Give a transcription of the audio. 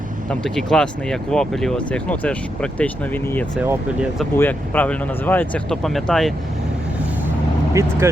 Там такий класний, як в Опелі оцих. Ну, це ж практично він і є, це Opel. Я забув, як правильно називається, хто пам'ятає, підскажіть.